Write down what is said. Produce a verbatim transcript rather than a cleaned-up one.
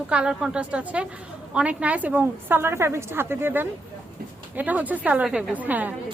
Colour contrast আছে, অনেক nice. এবং সালোয়ার ফ্যাব্রিক্সটা হাতে দিয়ে দেন। এটা হচ্ছে সালোয়ার ফ্যাব্রিক্স, হ্যাঁ।